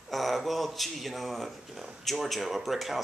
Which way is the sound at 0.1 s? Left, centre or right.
Centre.